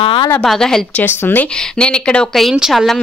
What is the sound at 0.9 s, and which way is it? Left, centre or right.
Speech, left.